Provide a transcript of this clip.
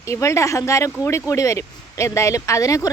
ഇവളുടെ അഹങ്കാരം കൂടി കൂടി വരും. എന്തായാലും അതിനെക്കുറിച്ച്.